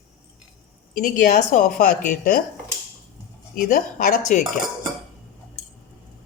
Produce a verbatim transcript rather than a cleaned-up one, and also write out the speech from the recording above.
ഇനി ഗ്യാസ് ഓഫാക്കിയിട്ട് ഇത് അടച്ചു വയ്ക്കാം.